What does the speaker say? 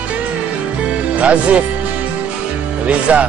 Razif Riza.